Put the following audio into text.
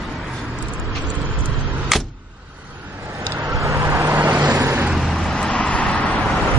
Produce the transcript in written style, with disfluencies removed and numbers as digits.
(no speech)